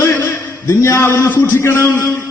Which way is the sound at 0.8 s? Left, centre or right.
Left.